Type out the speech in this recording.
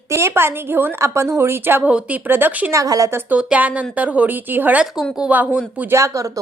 ते पाणी घेऊन आपण होळीच्या भोवती प्रदक्षिणा घालत असतो. त्यानंतर होळीची हळद कुंकू वाहून पूजा करतो.